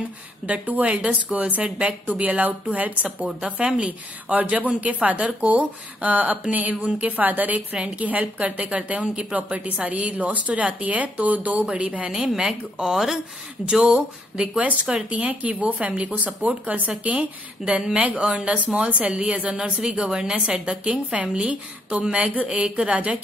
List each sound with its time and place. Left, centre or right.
0.5 s a woman's voice: right
3.3 s a woman's voice: centre
14.4 s a woman's voice: right